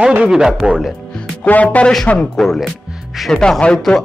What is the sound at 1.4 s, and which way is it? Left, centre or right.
Speech, left.